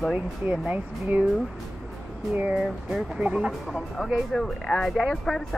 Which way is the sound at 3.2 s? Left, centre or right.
Centre.